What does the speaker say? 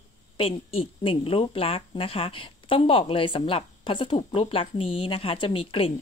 เป็นอีกหนึ่งรูปลักษณ์นะคะ ต้องบอกเลยสำหรับพระสถูปรูปลักษณ์นี้นะคะ จะมีกลิ่น